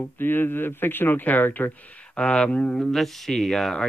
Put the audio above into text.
The fictional character. Let's see. Are